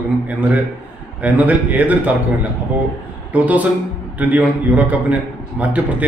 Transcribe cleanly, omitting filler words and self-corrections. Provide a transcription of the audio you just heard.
എന്നതിൽ ഏതൊരു തർക്കമില്ല. അപ്പോൾ 2021 യൂറോ കപ്പിന് മറ്റു പ്രത്യേക